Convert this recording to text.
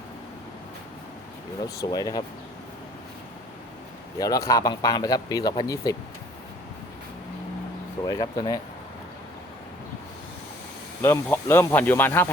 เดี๋ยวรถสวยนะครับ เดี๋ยวราคาปังๆไปครับ ปี 2020 สวยครับตัวนี้ เริ่มผ่อนอยู่ประมาณ5,000